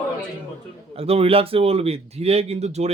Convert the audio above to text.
একদম রিল্যাক্সে বলবি, ধীরে কিন্তু জোরে।